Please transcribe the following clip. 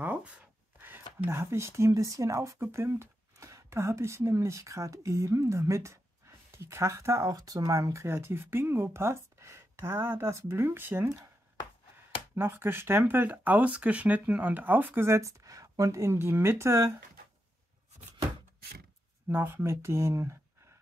Auf. Und da habe ich die ein bisschen aufgepimpt. Da habe ich nämlich gerade eben, damit die Karte auch zu meinem Kreativ-Bingo passt, da das Blümchen noch gestempelt, ausgeschnitten und aufgesetzt und in die Mitte noch mit den